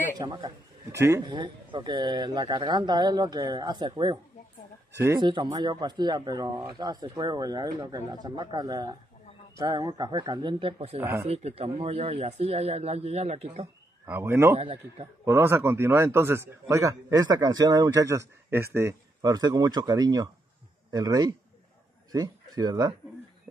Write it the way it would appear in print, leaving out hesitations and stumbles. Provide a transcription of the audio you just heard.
Chamaca. ¿Sí? Porque la garganta es lo que hace fuego. ¿Sí? Sí, tomé yo pastilla, pero hace fuego y ahí lo que la chamaca le trae un café caliente, pues y así que tomó yo y así ya la quitó. Ah, bueno. Ya la quitó. Pues vamos a continuar entonces. Oiga, esta canción, ahí, muchachos, para usted con mucho cariño, El Rey. ¿Sí? Sí, ¿verdad?